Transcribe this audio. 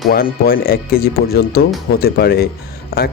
1.1 KG পর্যন্ত হতে পারে।